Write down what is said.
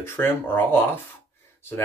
The trim are all off. So now